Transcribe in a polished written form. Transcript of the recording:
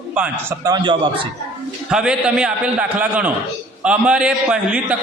5, 57 જવાબ આપશે. હવે તમે આપેલ દાખલા ગણો. અમરે પહેલી તક.